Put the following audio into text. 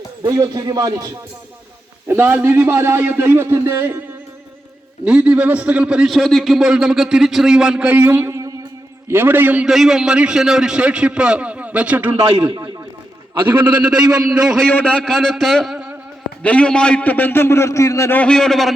ദൈവം തീരുമാനിച്ചു. എന്നാൽ നീതിമാനായ ദൈവത്തിന്റെ നീതി വ്യവസ്ഥകൾ പരിശോധിക്കുമ്പോൾ നമുക്ക് തിരിച്ചറിയുവാൻ കഴിയും, എവിടെയും ദൈവം മനുഷ്യന് ഒരു ശേഷിപ്പ് വെച്ചിട്ടുണ്ടായിരുന്നു. അതുകൊണ്ട് തന്നെ ദൈവം നോഹയോട്, ആ കാലത്ത് ദൈവമായിട്ട് ബന്ധം പുലർത്തിയിരുന്ന നോഹയോട് പറഞ്ഞു.